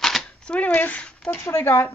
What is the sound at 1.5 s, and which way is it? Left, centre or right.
Speech, left.